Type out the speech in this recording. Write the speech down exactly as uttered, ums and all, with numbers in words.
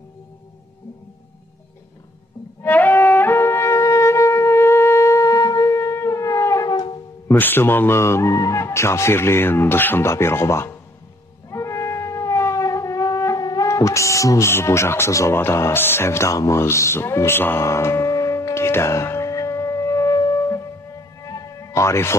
Müslümanlığın, kafirliğin dışında bir ova. Uçsuz bucaksız ovada sevdamız uzar gider. Arif.